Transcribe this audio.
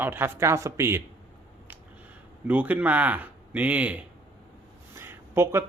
Altus 9 Speed ดูขึ้นมา นี่ ปก